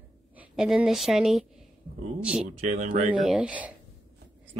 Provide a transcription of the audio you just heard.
And then the shiny. Ooh, Jalen Reagor.